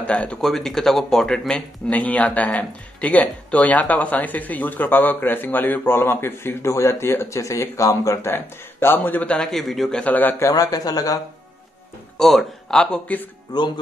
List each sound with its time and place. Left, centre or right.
0.0 s a man's voice: centre; by 8.2 s left
8.2 s speech: left
9.5 s speech: centre
9.9 s speech: centre
10.5 s speech: left
12.2 s speech: centre